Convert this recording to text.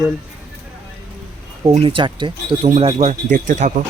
3:45। তো তোমরা একবার দেখতে থাকো।